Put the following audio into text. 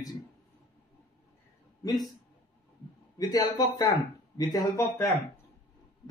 Means with the help of fan,